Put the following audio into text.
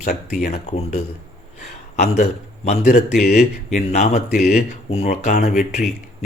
சக்தி எனக்கு உண்டு. அந்த மந்திரத்தில் என் நாமத்தில் உனக்கான வெற்றி.